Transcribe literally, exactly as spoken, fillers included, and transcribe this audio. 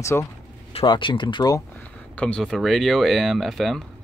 So traction control comes with a radio, A M, F M.